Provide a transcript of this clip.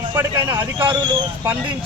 ఇప్పటికైనా అధికారులు స్పందించి.